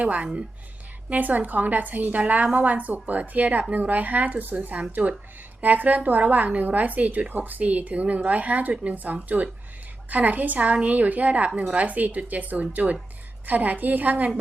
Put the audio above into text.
หวัน ในส่วนของดัชนีดอลลาร์เมื่อวันศุกร์เปิดที่ระดับ 105.03 จุด และเคลื่อนตัวระหว่าง 104.64 ถึง 105.12 จุด ขณะที่เช้านี้อยู่ที่ระดับ 104.70 จุด ขณะที่ค่าเงิน